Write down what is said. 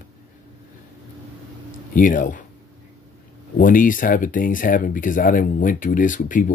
You know, when these type of things happen, because I done went through this with people.